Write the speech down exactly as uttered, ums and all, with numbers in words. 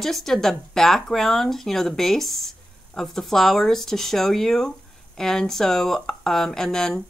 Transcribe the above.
Just did the background, you know, the base of the flowers to show you. And so, um, and then